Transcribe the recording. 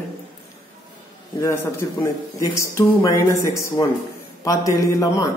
இதை சப்ஸ்டிட் பண்ணு. X2 minus x1 பார்த்து எழுதிடலாமா?